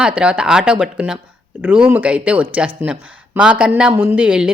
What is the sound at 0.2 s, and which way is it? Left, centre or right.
Speech, centre.